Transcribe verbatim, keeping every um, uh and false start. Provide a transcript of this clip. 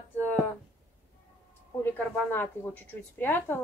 Поликарбонат его чуть-чуть спрятала.